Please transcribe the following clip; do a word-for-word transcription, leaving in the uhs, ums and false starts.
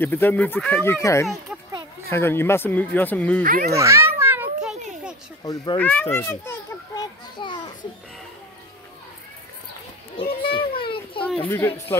Yeah, but don't move the cat. You can. Hang on, you mustn't move. You mustn't move it around. I want to take a picture. Hold it very sturdy. I want to take a picture. You know I want to take And move it slowly.